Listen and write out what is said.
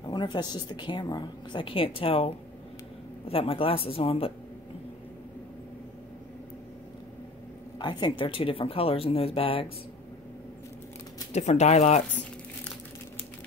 I wonder if that's just the camera, because I can't tell without my glasses on, but I think they're two different colors in those bags. Different dye lots.